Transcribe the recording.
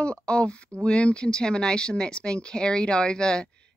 Of worm contamination that's been carried over.